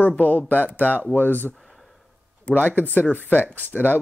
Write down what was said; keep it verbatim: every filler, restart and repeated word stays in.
For a bulbette that was what I consider fixed, and I